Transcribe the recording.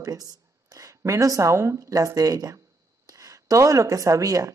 Menos aún las de ella. Todo lo que sabía.